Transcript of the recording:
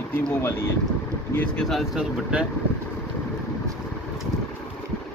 वो वाली है। ये इसके साथ इसका दुपट्टा है।